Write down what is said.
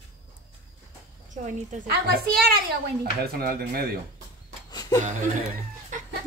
Qué bonito se Algo así era, diga Wendy. A Gerson le da el de en medio.